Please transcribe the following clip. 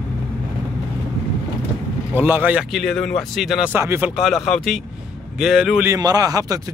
والله غاي يحكي لي هذا وين واحد السيد، أنا صاحبي في القاله خاوتي، قالوا لي مراة هبطت.